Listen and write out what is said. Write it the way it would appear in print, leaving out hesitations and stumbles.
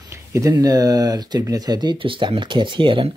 إذن التربينات هذه تستعمل كثيرا.